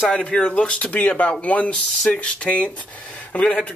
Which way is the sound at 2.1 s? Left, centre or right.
Left.